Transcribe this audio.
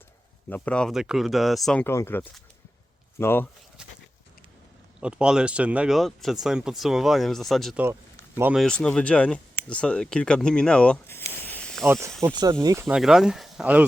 Naprawdę, kurde, sam konkret. No. Odpalę jeszcze jednego przed samym podsumowaniem. W zasadzie to mamy już nowy dzień. Kilka dni minęło od poprzednich nagrań, ale.